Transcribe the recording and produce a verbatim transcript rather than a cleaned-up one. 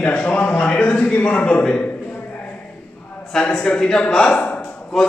সমান ওয়ান, এটা তো ঠিকই মনে পড়বে। Sin square theta plus cos।